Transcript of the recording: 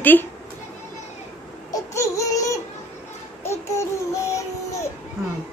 ती. इथे गेली, इथे गेली. हां.